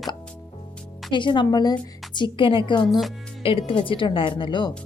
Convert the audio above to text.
ശേഷം നമ്മൾ ചിക്കനൊക്കെ ഒന്ന് എടുത്ത് വെച്ചിട്ടുണ്ടായിരുന്നല്ലോ.